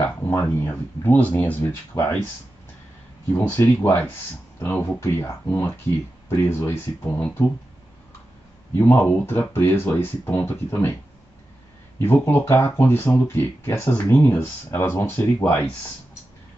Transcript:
Uma linha, duas linhas verticais que vão ser iguais. Então eu vou criar uma aqui preso a esse ponto e uma outra preso a esse ponto aqui também. E vou colocar a condição do quê? Que essas linhas elas vão ser iguais.